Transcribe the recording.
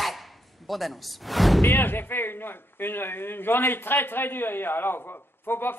Bande annonce. Hier, j'ai fait une journée très très dure hier, alors faut pas.